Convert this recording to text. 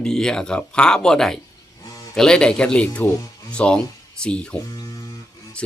ดีแฮงครับ หาบ่ได้ ก็เลยได้แค่เลขธูป 246